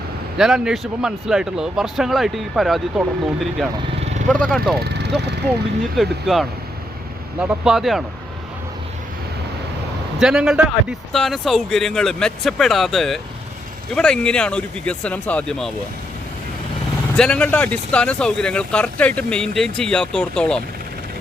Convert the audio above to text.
ഞാൻ അന്വേഷിച്ചപ്പോൾ മനസ്സിലായിട്ടുള്ളത് വർഷങ്ങളായിട്ട് ഈ പരാതി തുടർന്നുകൊണ്ടിരിക്കുകയാണ്. ഇവിടുത്തെ കണ്ടോ, ഇതൊക്കെ പൊളിഞ്ഞ് കെടുക്കുകയാണ്, നടപ്പാതയാണ്. ജനങ്ങളുടെ അടിസ്ഥാന സൗകര്യങ്ങൾ മെച്ചപ്പെടാതെ ഇവിടെ എങ്ങനെയാണ് ഒരു വികസനം സാധ്യമാവുക? ജനങ്ങളുടെ അടിസ്ഥാന സൗകര്യങ്ങൾ കറക്റ്റായിട്ട് മെയിൻറ്റെയിൻ ചെയ്യാത്തോടത്തോളം.